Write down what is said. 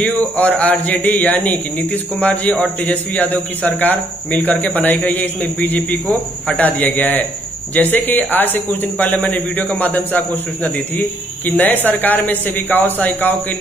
और आरजेडी यानी कि नीतीश कुमार जी और तेजस्वी यादव की सरकार मिलकर के बनाई गई है। इसमें बीजेपी को हटा दिया गया है। जैसे कि आज से कुछ दिन पहले मैंने वीडियो के माध्यम से आपको सूचना दी थी कि नए सरकार में सेविकाओं सहायिकाओं के